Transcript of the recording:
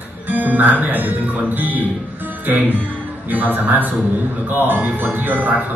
คุณมาร์คเนี่ยถือเป็นคนที่เก่งมีความสามารถสูง แล้วก็มีคนที่รักเขา